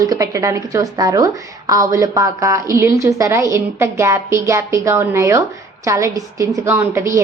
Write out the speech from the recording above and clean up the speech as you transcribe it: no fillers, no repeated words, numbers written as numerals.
పెట్టడానికి చూస్తారు. ఆవుల పాక, ఇల్లులు చూసారా ఎంత గ్యాపీగా ఉన్నాయో, చాలా డిస్టెన్స్గా ఉంటుంది.